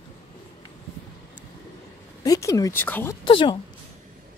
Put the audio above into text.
駅の位置変わったじゃん。